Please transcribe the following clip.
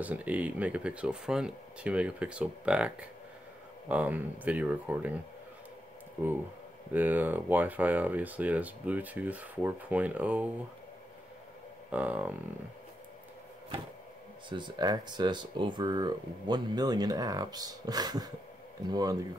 Has an 8 megapixel front, 2 megapixel back, video recording. Ooh, the Wi-Fi obviously, it has Bluetooth 4.0. This is access over 1 million apps and more on the